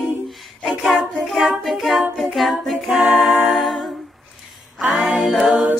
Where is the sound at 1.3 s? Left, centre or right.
Centre.